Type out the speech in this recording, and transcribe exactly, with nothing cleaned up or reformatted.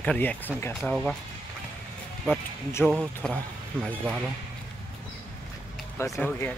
का रिएक्शन कैसा होगा, बट जो थोड़ा मज़ेदार हो। बस हो गया।